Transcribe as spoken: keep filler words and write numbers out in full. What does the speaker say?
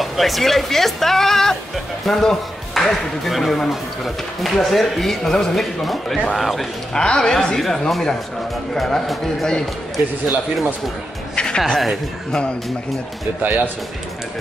¡Tequila y fiesta! Fernando, gracias por tu tiempo, mi hermano. Un placer y nos vemos en México, ¿no? Wow. Ah, a ver, sí. No, mira. Carajo, qué detalle. Que si se la firmas, Cuca. No mames, imagínate. Detallazo.